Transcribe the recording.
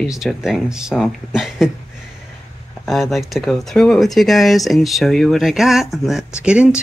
Easter things. So I'd like to go through it with you guys and show you what I got. Let's get into